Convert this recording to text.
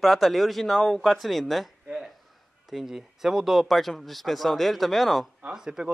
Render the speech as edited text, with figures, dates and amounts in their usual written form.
Prata ali, original 4 cilindros, né? É. Entendi. Você mudou a parte de suspensão dele também ou não? Hã? Você pegou